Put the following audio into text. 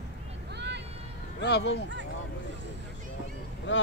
Bravo, mă!